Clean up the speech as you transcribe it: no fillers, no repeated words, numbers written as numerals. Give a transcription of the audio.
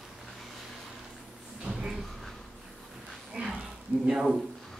No.